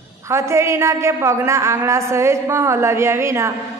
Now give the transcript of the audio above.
હથેળીના કે પગના આંગળા સહેજ પણ હલાવ્યા વિના.